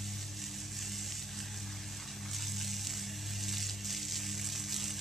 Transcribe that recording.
(no speech)